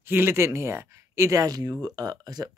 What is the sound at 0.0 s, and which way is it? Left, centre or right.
Speech, right.